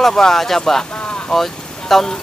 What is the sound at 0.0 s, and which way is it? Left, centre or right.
Speech, centre.